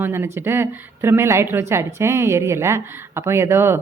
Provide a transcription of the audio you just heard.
நினச்சிட்டு திரும்ப லைட்டர் வச்சு அடித்தேன், எரியலை. அப்போ ஏதோ.